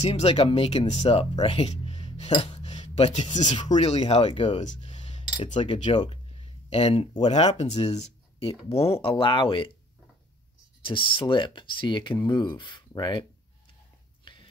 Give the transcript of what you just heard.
Seems like I'm making this up, right? But this is really how it goes. It's like a joke. And what happens is it won't allow it to slip so you can move, right?